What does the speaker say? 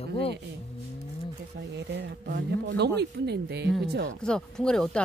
네, 네. 그래서 얘를 한번 해보. 너무 이쁜 애인데, 그죠? 그래서 분갈이 어디다?